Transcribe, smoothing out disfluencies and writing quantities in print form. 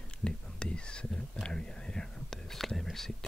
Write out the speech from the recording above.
Live on this area here of the slaver city.